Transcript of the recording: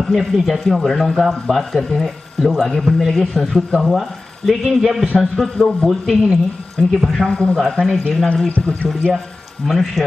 अपनी अपनी जातियों वर्णों का बात करते हुए लोग आगे बढ़ने लगे, संस्कृत का हुआ। लेकिन जब संस्कृत लोग बोलते ही नहीं, उनकी भाषाओं को उनको आता नहीं, देवनागरी लिपि को छोड़ दिया, मनुष्य।